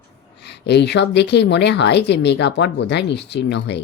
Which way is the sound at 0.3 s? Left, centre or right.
Left.